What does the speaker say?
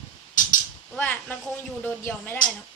ว่ามันคงอยู่โดดเดี่ยวไม่ได้หรอก